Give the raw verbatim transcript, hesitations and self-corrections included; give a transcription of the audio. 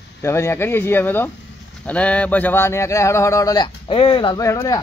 તો હવે નીકળીએ છીએ અમે તો. અને બસ હવે આ નીકળ્યા. હેડો હેડો હેડો લ્યા, એ લાલભાઈ હેડો લ્યા.